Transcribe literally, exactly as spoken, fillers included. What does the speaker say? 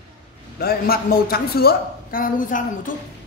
Đấy, mặt màu trắng sứa, camera lui sang này một chút.